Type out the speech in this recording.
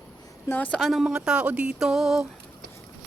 Nasaan ang mga tao dito?